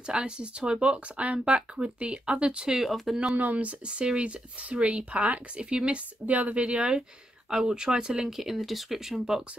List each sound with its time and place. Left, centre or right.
0.0 s speech: right
2.8 s speech: centre
3.3 s speech: right
5.6 s speech: centre